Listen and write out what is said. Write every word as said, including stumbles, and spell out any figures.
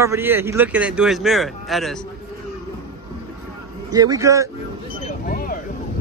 Already, yeah, he looking at through his mirror at us. Yeah, we good. This shit hard.